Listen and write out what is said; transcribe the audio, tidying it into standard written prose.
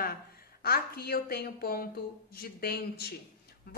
Aqui eu tenho ponto de dente.